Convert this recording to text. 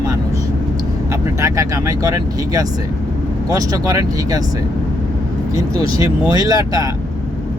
মানুষ। আপনি টাকা কামাই করেন ঠিক আছে, কষ্ট করেন ঠিক আছে, কিন্তু সে মহিলাটা।